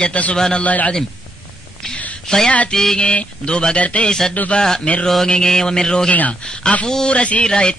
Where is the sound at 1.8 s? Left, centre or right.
Centre.